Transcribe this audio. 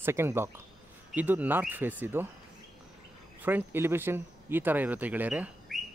Second block ಇದು north face. ಇದು front elevation ಈ ಥರ ಇರುತ್ತೆ ಗೆಳೆಯರೆ.